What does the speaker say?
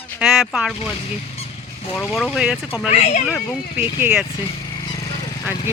হ্যাঁ পারবো আজকে। বড় বড় হয়ে গেছে কমলা লেবুগুলো এবং পেকে গেছে। আজকে।